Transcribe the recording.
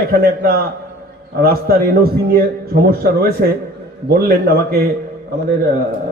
এখানে একটা রাস্তার এনওসি নিয়ে সমস্যা রয়েছে বললেন আমাকে আমাদের।